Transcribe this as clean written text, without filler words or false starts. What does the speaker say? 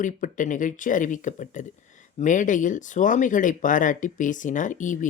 குறிப்பிட்ட நிகழ்ச்சி அறிவிக்கப்பட்டது. மேடையில் சுவாமிகளை பாராட்டி பேசினார் ஈ.வி.